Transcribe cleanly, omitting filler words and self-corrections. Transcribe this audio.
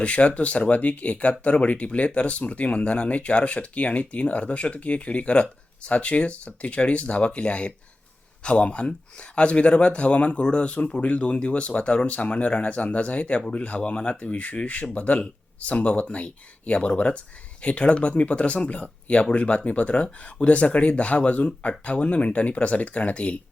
वर्षात सर्वाधिक 71 बळी टिपले, तर स्मृती मंधानाने चार शतकी आणि तीन अर्धशतकीय खेळी करत 747 धावा केल्या आहेत. हवामान. आज विदर्भात हवामान कोरडं असून पुढील 2 दिवस वातावरण सामान्य राहण्याचा अंदाज आहे. त्यापुढील हवामानात विशेष बदल संभवत नाही. याबरोबरच हे ठळक बातमीपत्र संपलं. यापुढील बातमीपत्र उद्या सकाळी 10 वाजून 58 मिनिटांनी प्रसारित करण्यात येईल.